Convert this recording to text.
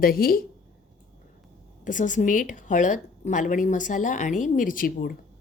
दही, तसंच मीठ, हळद, मालवणी मसाला आणि मिरची पूड.